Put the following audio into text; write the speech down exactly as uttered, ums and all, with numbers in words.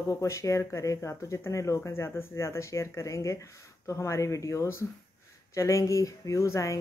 लोगों को शेयर करेगा, तो जितने लोग हैं ज़्यादा से ज़्यादा शेयर करेंगे तो हमारी वीडियोस चलेंगी, व्यूज़ आएंगे।